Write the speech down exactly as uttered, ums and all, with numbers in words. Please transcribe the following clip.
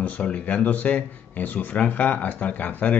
Consolidándose en su franja hasta alcanzar.